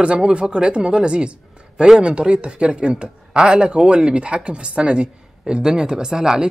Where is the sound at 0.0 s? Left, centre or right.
Right.